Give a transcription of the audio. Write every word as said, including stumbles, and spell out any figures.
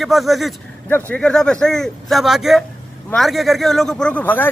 के पास वैसे जब शेखर साहब ऐसे ही साहब आके मार के करके उन लोगों को पूरे को भगाए।